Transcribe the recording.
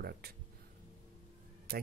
Product.